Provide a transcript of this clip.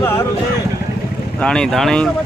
ધાણી ધાણી.